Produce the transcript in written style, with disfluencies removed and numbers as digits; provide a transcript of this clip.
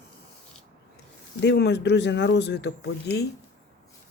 Дивимось, друзі, на розвиток подій.